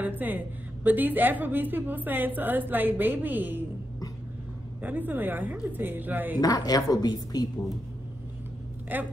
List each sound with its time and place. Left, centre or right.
0.0 s a woman's voice: right
4.8 s a woman's voice: right
6.4 s a woman's voice: left
8.9 s a woman's voice: right